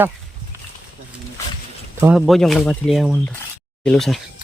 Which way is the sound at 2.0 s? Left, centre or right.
Centre.